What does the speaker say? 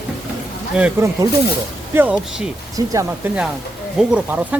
예, 그럼 돌돔으로 뼈 없이 진짜 막 그냥 목으로 바로.